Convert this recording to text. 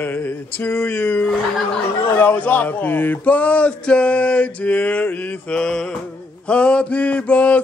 To you. Oh, that was awful. Happy birthday, dear Ethan. Happy birthday.